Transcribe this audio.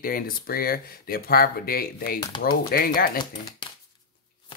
They're in despair. They're poverty. They broke. They ain't got nothing.